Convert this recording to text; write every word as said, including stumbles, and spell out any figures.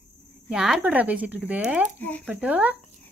யார் கூட பேசிட்டு இருக்குது பட்டு?